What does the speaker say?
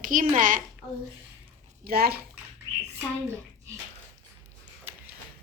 Bakayım mı? Olur. Ver. Sen gel.